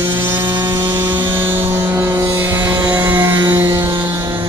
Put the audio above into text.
(no speech)